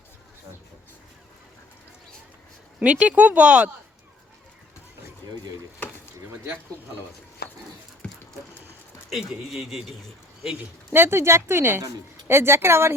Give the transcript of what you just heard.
মিটি খুব বদ। ওই যে, ওই যে, আমার জ্যাক খুব ভালোবাসে। এই যে, এই যে, এই যে, এই যে, এই যে। নে তুই জ্যাক, তুই নে। এ জ্যাকের আবার।